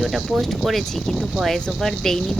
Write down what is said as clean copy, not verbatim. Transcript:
ওটা পোস্ট করেছি, কিন্তু ভয়েস ওভার দেইনি।